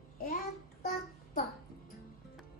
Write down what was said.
Это.